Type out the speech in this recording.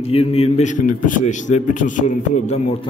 20-25 günlük bir süreçte bütün sorun problem ortadan